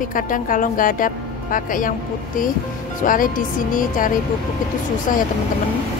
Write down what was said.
Kadang kalau nggak ada pakai yang putih, soalnya di sini cari pupuk itu susah ya teman-teman.